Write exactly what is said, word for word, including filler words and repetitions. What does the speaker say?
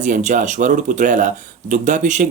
यांच्या अश्वारूढ पुतळ्याला दुग्धाभिषेक.